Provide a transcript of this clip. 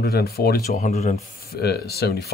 140 to 175.